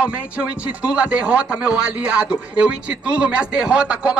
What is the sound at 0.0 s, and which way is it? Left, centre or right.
Speech, centre.